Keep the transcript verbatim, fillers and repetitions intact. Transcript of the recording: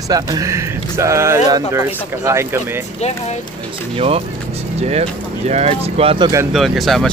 Sa, sa Landers, kakain kami. Si Gerhard. Ayan, si Nyo, si Jeff, Gerard, si Quato, gandon kasama.